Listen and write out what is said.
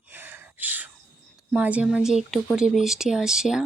মাঝে মাঝে একটু করে বৃষ্টি আসে।